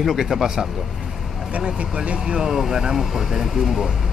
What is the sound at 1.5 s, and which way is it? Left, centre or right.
Speech, right.